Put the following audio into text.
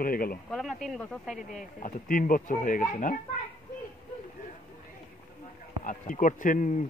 হয়ে গেল? বললাম না 3 বছর সাইডে দিয়ে। আচ্ছা, 3 বছর হয়ে গেছে না? আচ্ছা, কি করছেন?